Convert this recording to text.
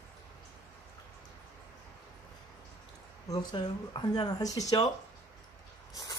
구독자 여러분, 한잔 하시죠?